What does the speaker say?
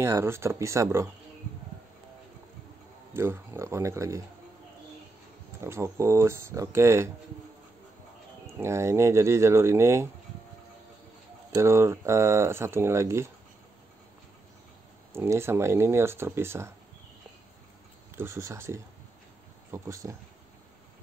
Harus terpisah, bro. Duh, nggak connect lagi. Nggak fokus. Oke. Nah, ini jadi jalur ini, jalur satunya lagi. Ini sama ini nih harus terpisah. Tuh susah sih fokusnya.